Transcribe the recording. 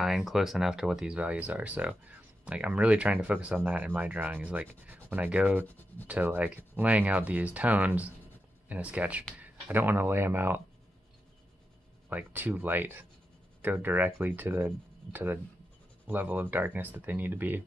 Close enough to what these values are. So like I'm really trying to focus on that in my drawing, is like when I go to like laying out these tones in a sketch, I don't want to lay them out like too light, go directly to the level of darkness that they need to be.